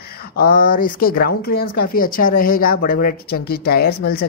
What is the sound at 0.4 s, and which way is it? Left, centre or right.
Speech, left.